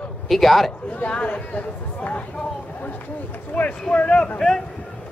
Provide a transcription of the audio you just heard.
He got it. He got it. That was the That's the way squared up, Pitt.